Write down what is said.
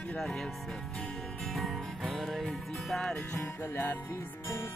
Fir-ar el să fie, fără ezitare, cică le-ar fi spus.